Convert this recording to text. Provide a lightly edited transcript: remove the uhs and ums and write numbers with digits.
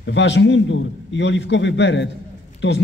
Wasz mundur i oliwkowy beret to